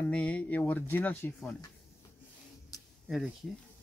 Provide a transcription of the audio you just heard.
नहीं है, ये ओरिजिनल शिफॉन है। ये देखिए।